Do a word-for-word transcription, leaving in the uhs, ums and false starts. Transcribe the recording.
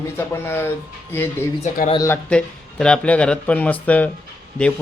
मम्मीचं पण अं, हे देवीचं करायला लागते, तर आपल्या घरात पण मस्त देव.